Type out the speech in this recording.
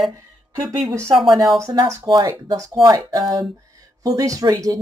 Could be with someone else, and that's quite for this reading.